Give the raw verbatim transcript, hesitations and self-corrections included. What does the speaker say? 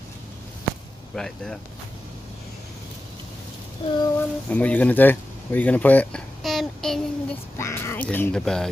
Right there. Oh, And what are you going to do? Where are you going to put it? Um, in this bag. In the bag.